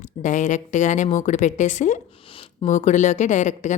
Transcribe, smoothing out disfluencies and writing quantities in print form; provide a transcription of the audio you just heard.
డైరెక్ట్గానే మూకుడు పెట్టేసి మూకుడులోకి డైరెక్ట్గా.